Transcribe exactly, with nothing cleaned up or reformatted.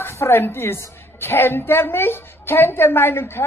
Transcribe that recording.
Fremd ist. Kennt er mich? Kennt er meinen Körper?